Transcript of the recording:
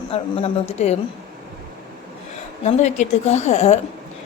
நம்ம வந்துட்டு நம்ப வைக்கிறதுக்காக.